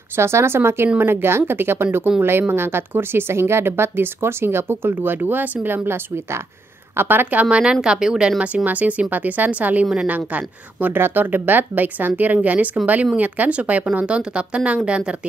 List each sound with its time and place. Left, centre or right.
0.1 s speech: right
5.9 s speech: right; by 8.6 s centre
8.6 s speech: right